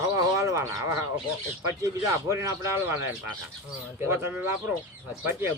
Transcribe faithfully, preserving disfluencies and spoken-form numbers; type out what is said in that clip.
હવા હો હાલવાના, હવે પછી બીજા અભોરીને આપણે હાલવાના એમ પાછા. હા, ઓ તમે વાપરો. પછી.